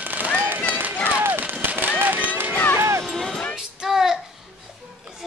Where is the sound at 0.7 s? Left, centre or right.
Right.